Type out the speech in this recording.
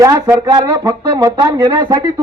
या सरकारनं फक्त मतदान घेण्यासाठी.